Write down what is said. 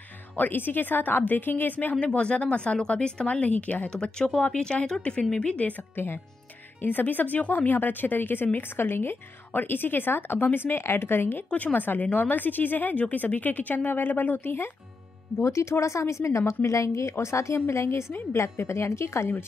और इसी के साथ आप देखेंगे इसमें हमने बहुत ज़्यादा मसालों का भी इस्तेमाल नहीं किया है, तो बच्चों को आप ये चाहें तो टिफ़िन में भी दे सकते हैं। इन सभी सब्जियों को हम यहाँ पर अच्छे तरीके से मिक्स कर लेंगे और इसी के साथ अब हम इसमें ऐड करेंगे कुछ मसाले। नॉर्मल सी चीज़ें हैं जो कि सभी के किचन में अवेलेबल होती हैं। बहुत ही थोड़ा सा हम इसमें नमक मिलाएंगे और साथ ही हम मिलाएंगे इसमें ब्लैक पेपर यानी कि काली मिर्च।